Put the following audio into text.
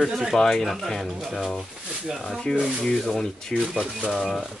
To buy in a can. So if you use only two, but